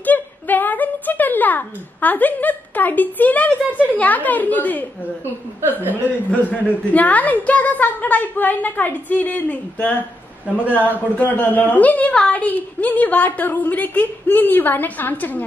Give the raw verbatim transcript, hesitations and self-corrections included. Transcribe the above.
എനിക്ക് വേദനിച്ചിട്ടല്ല, അതെന്നെ കടിച്ചില്ല വിചാരിച്ചിട്ട് ഞാൻ കരഞ്ഞത്. ഞാൻ എനിക്കതാ സങ്കടായി പോയി, എന്നെ കടിച്ചില്ലേന്ന്. നമുക്ക് കൊടുക്കണം. ഇനി നീ വാടി, ഇനി നീ വാട്ടോ റൂമിലേക്ക്, ഇനി നീ വാ, എന്നെ കാണിച്ചിട്ട്.